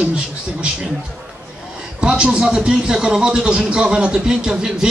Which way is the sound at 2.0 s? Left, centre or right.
Centre.